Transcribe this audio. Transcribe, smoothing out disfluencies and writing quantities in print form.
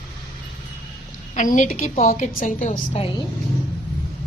అన్నిటికీ పాకెట్స్ అయితే వస్తాయి.